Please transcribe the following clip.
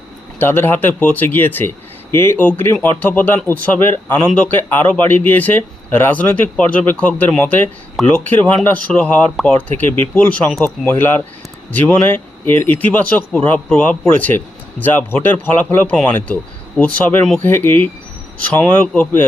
তাদের হাতে পৌঁছে গিয়েছে। এই অগ্রিম অর্থপ্রদান উৎসবের আনন্দকে আরও বাড়িয়ে দিয়েছে। রাজনৈতিক পর্যবেক্ষকদের মতে, লক্ষ্মীর ভাণ্ডার শুরু হওয়ার পর থেকে বিপুল সংখ্যক মহিলার জীবনে এর ইতিবাচক প্রভাব পড়েছে, যা ভোটের ফলাফলেও প্রমাণিত। উৎসবের মুখে এই সময়।